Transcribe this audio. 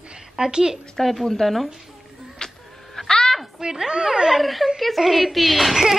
Aquí. Está de punta, ¿no? ¡Ah! ¡Cuidado! ¡No me arranques, Kitty!